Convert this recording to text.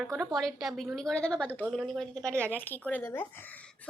কোনো পরেরটা বিনুনি করে দেবে বা দুটো বিনুনি করে দিতে পারে, জানি আর কী করে দেবে।